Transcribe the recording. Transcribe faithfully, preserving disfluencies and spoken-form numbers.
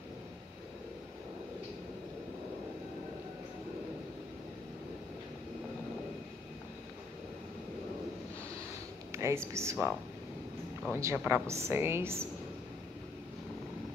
É isso, pessoal. Bom dia pra vocês.